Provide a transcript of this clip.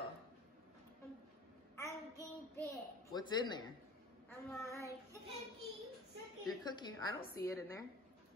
I'm getting big. What's in there? I'm like cookie. Your cookie. I don't see it in there.